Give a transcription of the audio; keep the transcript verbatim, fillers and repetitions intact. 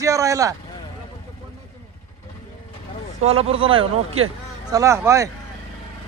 या राहायला. सोलापूरचं नाही हो. ओके, चला, बाय.